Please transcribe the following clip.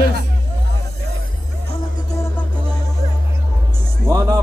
One.